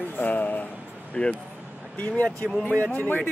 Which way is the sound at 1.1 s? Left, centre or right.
Left.